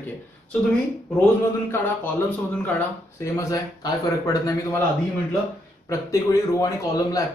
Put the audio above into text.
So तुम्ही रोज मधून काढा, कॉलम्स मधून काढा, सेमच आहे, काय फरक पडत नाही. मी तुम्हाला आधीही म्हटलं, प्रत्येक वेळी रो आणि कॉलमला.